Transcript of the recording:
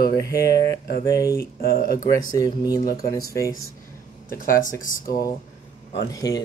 Over hair, a very aggressive, mean look on his face, the classic skull on his.